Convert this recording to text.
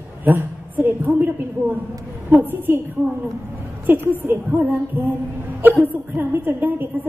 นะ เสด็จพ่อไม่ต้องเป็นห่วงหม่อมชิ้นเชียงทองนะจะช่วยเสด็จพ่อล้างแค้นไอ้ขุนสงครามไม่จนได้เด็กค่ะ